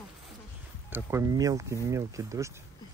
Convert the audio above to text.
Такой мелкий-мелкий дождь.